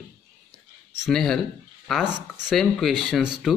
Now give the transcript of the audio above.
Snehal, ask same questions to.